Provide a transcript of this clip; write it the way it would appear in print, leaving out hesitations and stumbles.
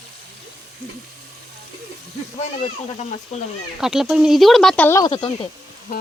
కట్ల పొయ్యి మీద ఇది కూడా బాగా తెల్లగా వస్తుంది అంతే.